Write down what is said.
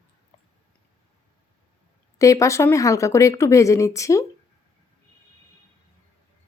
তো এই পাশেও আমি হালকা করে একটু ভেজে নিচ্ছি।